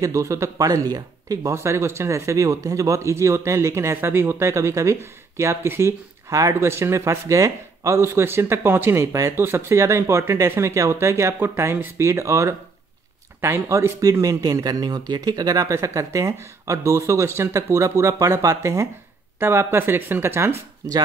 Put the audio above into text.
200 तक पढ़ लिया, ठीक। बहुत सारे क्वेश्चन ऐसे भी होते हैं जो बहुत ईजी होते हैं, लेकिन ऐसा भी होता है कभी कभी कि आप किसी हार्ड क्वेश्चन में फंस गए और उस क्वेश्चन तक पहुंच ही नहीं पाए। तो सबसे ज़्यादा इंपॉर्टेंट ऐसे में क्या होता है कि आपको टाइम और स्पीड मेंटेन करनी होती है, ठीक। अगर आप ऐसा करते हैं और 200 क्वेश्चन तक पूरा पूरा पढ़ पाते हैं तब आपका सिलेक्शन का चांस ज़्यादा।